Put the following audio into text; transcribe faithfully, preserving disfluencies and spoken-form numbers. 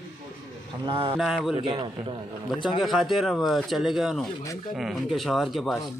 हम ना है बोल के बच्चों के खातिर चले गए उन्होंने उनके शौहर के पास।